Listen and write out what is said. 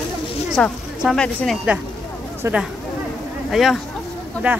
So, sampai di sini, sudah. Sudah. Ayo, udah.